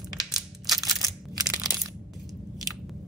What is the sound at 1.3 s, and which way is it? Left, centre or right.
Crushing, centre.